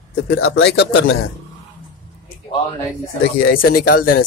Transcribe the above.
तो फिर अप्लाई कब करना है? ऑनलाइन। देखिए ऐसे निकाल देने।